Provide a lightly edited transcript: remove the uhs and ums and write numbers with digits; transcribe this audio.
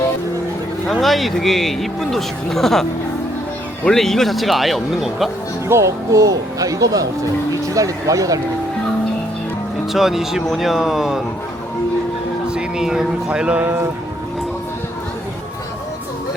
상하이 되게 이쁜 도시구나. 원래 이거 자체가 아예 없는 건가? 이거 없고, 아, 이거만 없어요. 이 줄 달린 와이어 달린 거. 2025년 新年快乐.